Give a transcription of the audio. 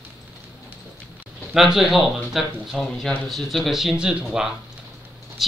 那最后我们再补充一下，就是这个心智图啊。